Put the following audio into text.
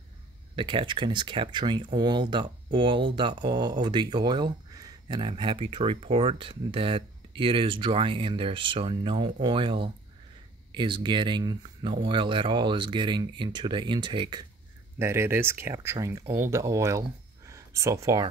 The catch can is capturing all the oil of the oil, and I'm happy to report that it is dry in there, so no oil at all is getting into the intake, that it is capturing all the oil so far.